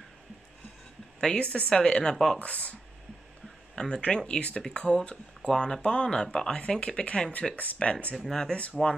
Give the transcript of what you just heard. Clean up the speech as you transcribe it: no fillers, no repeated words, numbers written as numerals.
They used to sell it in a box, and the drink used to be called Guanabana, but I think it became too expensive. Now this one